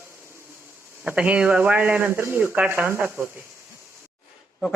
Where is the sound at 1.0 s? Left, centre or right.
Centre.